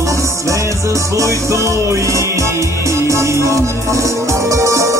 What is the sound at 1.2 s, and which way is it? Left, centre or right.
Music, right.